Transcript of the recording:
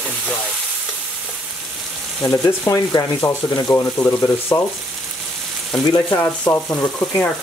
And dry. And at this point, Grammie's also going to go in with a little bit of salt. And we like to add salt when we're cooking our